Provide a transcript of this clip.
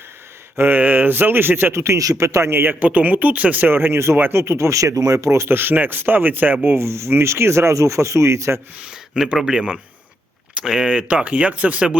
Залишиться тут інші питання, як потім тут це все організувати. Ну, тут взагалі, думаю, просто шнек ставиться або в мішки зразу фасується, не проблема. Так, як це все буде?